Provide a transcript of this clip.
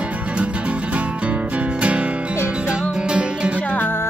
Is only in charge.